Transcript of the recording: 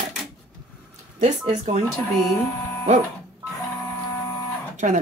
This is going to be, whoa, trying that.